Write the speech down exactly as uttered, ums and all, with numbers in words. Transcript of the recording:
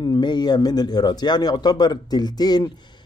مية من الإيراد، يعني يعتبر تلتين.